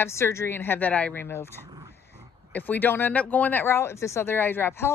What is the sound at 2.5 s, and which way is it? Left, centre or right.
Speech, centre.